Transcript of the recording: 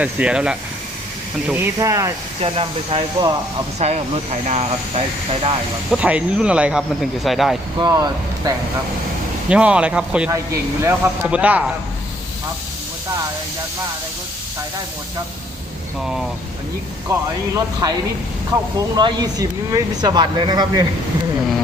เสียแล้วล่ะ มันถูก อย่างนี้ถ้าจะนำไปใช้ก็เอาไปใช้กับรถไถนาครับใช้ได้ครับ รถไถรุ่นอะไรครับ มันถึงจะใช้ได้ ก็แต่งครับ ยี่ห้ออะไรครับโคโย ไทยเก่งอยู่แล้วครับ คูโบต้า ครับคูโบต้ายันมาอะไรก็ใช้ได้หมดครับ อ๋อ อันนี้เกาะอันนี้รถไถนี่เข้าโค้ง120นี่ไม่สะบัดเลยนะครับเนี่ย อืม